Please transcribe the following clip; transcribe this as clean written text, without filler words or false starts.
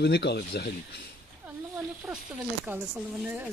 Виникали взагалі? Ну, вони просто виникали, коли вони.